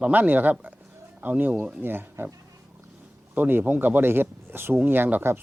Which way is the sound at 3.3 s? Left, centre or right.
Right.